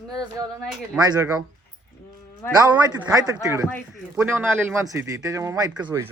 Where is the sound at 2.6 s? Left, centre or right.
Centre.